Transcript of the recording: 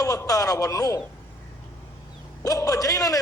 ದೇವಸ್ಥಾನವನ್ನು ಒಬ್ಬ ಜೈನ.